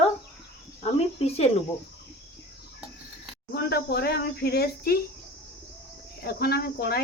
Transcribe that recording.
আমি পিষে নেব। ঘন্টা পরে আমি ফিরে এসেছি। এখন আমি কড়াই।